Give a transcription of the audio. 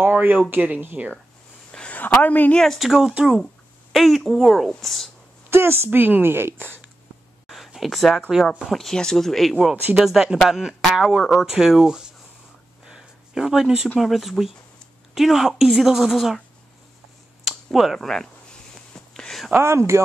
Mario getting here? I mean, he has to go through 8 worlds. This being the 8th. Exactly our point. He has to go through 8 worlds. He does that in about an hour or two. You ever played New Super Mario Bros. Wii? Do you know how easy those levels are? Whatever, man. I'm going.